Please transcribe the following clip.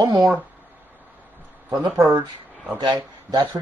One more from the Purge, okay? That's where